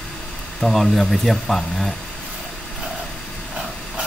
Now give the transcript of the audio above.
ต้องเอาเรือไปเทียบฝั่งนะฮะ